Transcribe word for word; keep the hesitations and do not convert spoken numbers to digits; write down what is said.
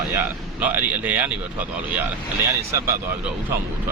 ရတယ်နော်အဲ့ဒီအလယ်ကနေပဲထွက်သွားလို့ရတယ်အလယ်ကနေဆက်ပတ်သွားပြီးတော့ဦးထောင်မှုထွက်။